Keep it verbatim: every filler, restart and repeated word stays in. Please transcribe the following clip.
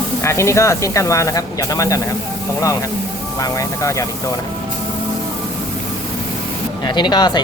อ่าที่นี้ก็ซีลกั้นวาล์วนะครับหยอดน้ำมันก่อนนะครับตรงร่องครับ วางไว้แล้วก็หยอดอีกโจนะครับ อ่าที่นี้ก็ใส่